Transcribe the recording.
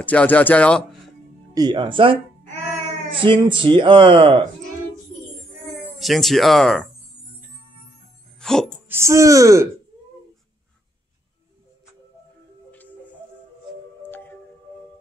加油加油加油！一二三，星期二，星期二，四。